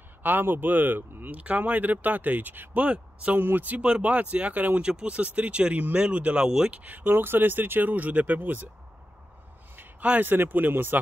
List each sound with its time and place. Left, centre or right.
0.2 s speech: right
3.3 s speech: right; by 6.7 s centre
6.7 s speech: right
10.2 s speech: right